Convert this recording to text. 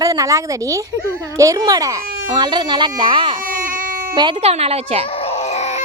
நல்லா இருக்குதாடி எருமாட? அவன் அழுறது நல்லா இருக்குதா? இப்போ எதுக்கு அவன் அழ வச்ச?